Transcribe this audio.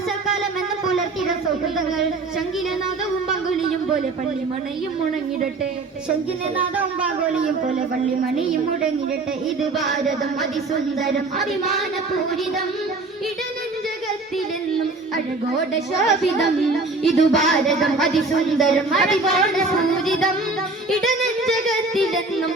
കാലമെന്നും പുലർത്തിട സൗഹൃദങ്ങൾ. ശങ്കിലനാദവും പങ്കുലിയും പോലെ പള്ളിമണയും മുണങ്ങിടട്ടെ. ശങ്കിലനാദവും പാകോലിയും പോലെ പള്ളിമണിയും മുഴങ്ങിടട്ടെ. ഇത് ഭാരതം അതിസുന്ദരം അഭിമാനപൂരിതം, ഇടനെഞ്ചകത്തിലെന്നും അഴകോട ശോഭിതം. ഇതു ഭാരതം അതിസുന്ദരം അഭിമാനപൂരിതം, ഇടനെഞ്ചകത്തിലെന്നും.